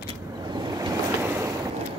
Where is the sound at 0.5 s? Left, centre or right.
Centre.